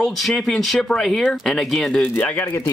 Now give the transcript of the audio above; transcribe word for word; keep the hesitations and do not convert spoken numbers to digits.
Championship right here. And again, dude, I gotta get these